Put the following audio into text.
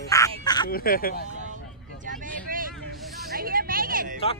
Good job, Avery. Right here, Megan. Talk.